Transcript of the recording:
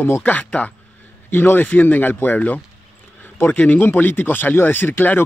Como casta y no defienden al pueblo, porque ningún político salió a decir claro.